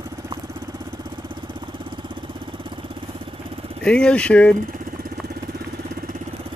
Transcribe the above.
Engelchen.